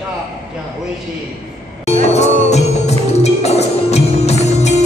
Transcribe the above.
જ્યાં હોય છે.